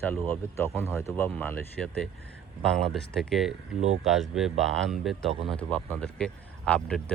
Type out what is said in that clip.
চালু হবে, তখন হয়তোবা মালয়েশিয়াতে বাংলাদেশ থেকে লোক আসবে বা আনবে, তখন হয়তোবা আপনাদেরকে আপডেট।